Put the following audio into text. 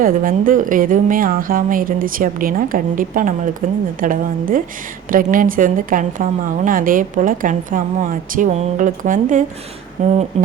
அது வந்து எதுவுமே ஆகாமல் இருந்துச்சு அப்படின்னா கண்டிப்பாக நம்மளுக்கு வந்து இந்த தடவை வந்து ப்ரெக்னென்சி வந்து கன்ஃபார்ம் ஆகணும். அதே போல் கன்ஃபார்மும் ஆச்சு. உங்களுக்கு வந்து.